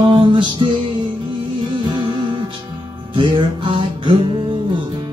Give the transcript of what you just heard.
On the stage, there I go.